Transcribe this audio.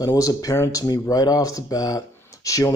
Then it was apparent to me right off the bat she only